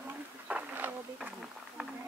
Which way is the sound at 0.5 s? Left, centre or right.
Centre.